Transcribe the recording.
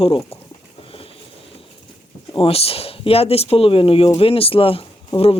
Року. Ось. Я десь половину його винесла в.